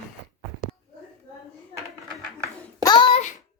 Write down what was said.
Ay.